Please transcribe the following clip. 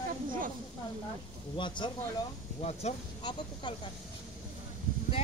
Water. Acolo. Water. Apă cu calcar.